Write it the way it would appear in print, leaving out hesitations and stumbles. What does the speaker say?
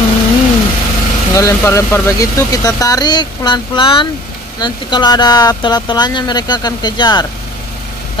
Nggak lempar-lempar begitu, kita tarik pelan-pelan. Nanti kalau ada tola-tolanya mereka akan kejar.